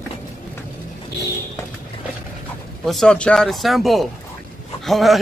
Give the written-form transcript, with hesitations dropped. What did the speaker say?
What's up, Chad? It's Sambo. I'm out.